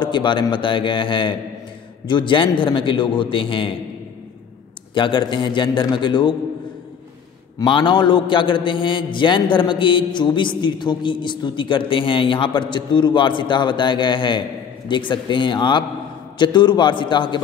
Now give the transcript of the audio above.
के बारे में बताया गया है। जो जैन धर्म के लोग होते हैं, क्या करते हैं जैन धर्म के लोग, मानव लोग क्या करते हैं, जैन धर्म के 24 तीर्थों की स्तुति करते हैं। यहाँ पर चतुर्वार्षिता बताया गया है, देख सकते हैं आप चतुर्वार्षिता के।